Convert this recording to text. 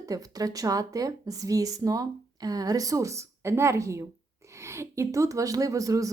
Втрачати, звісно, ресурс, енергію. І тут важливо зрозуміти,